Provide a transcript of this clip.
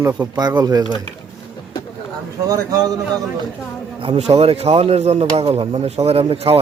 খুব পাগল হয়ে যায়। আমি সবার খাওয়ার জন্য পাগল হই। আপনি সবাই খাওয়ানোর জন্য পাগল হন, মানে সবাই আপনি খাওয়ান।